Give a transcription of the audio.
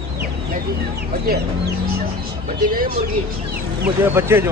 बच्चे चाहिए मुर्गी? मुझे बच्चे जो।